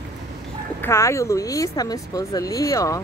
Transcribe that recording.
O Caio, o Luiz, tá minha esposa ali, ó.